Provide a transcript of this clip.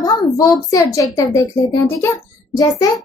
हम वर्ब से एडजेक्टिव देख लेते हैं, ठीक है। जैसे